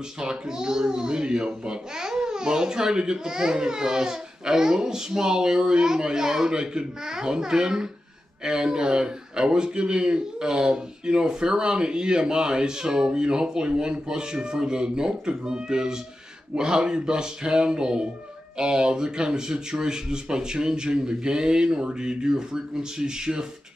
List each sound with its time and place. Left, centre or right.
0.2 s speech: right